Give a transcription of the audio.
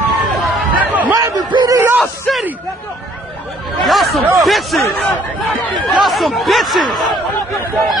Miami PD, y'all shitty. Y'all some bitches. Y'all some bitches.